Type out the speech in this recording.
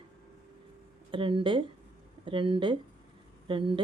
2 2 2.